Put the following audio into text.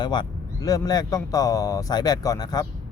วัตต์ เริ่มแรกต้องต่อสายแบตก่อนนะครับ